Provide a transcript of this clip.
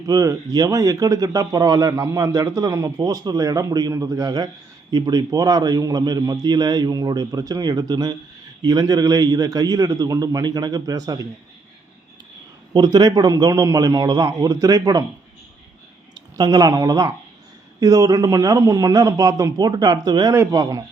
இப்போ எவன் எக்கேடு கெட்டால் பரவாயில்ல, நம்ம அந்த இடத்துல நம்ம போஸ்டரில் இடம் பிடிக்கணுன்றதுக்காக இப்படி போராடுற இவங்கள மாரி மத்தியில் இவங்களுடைய பிரச்சனையை எடுத்துன்னு இளைஞர்களே இதை கையில் எடுத்துக்கொண்டு மணிக்கணக்காக பேசாதீங்க. ஒரு திரைப்படம் கவுண்டம்பாளையம் அவ்வளோதான், ஒரு திரைப்படம் தங்கலான் அவ்வளோதான். இதை ஒரு 2 மணி நேரம் 3 மணி நேரம் பார்த்தோம், போட்டுட்டு அடுத்த வேலையை பார்க்கணும்.